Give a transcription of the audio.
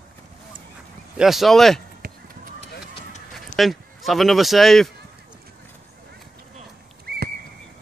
Yes, Ollie. Let's have another save.